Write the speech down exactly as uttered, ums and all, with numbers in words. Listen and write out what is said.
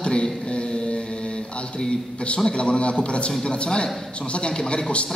Eh, altre persone che lavorano nella cooperazione internazionale sono stati anche magari costretti.